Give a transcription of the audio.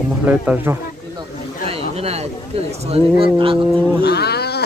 Mà lấy tao rồi.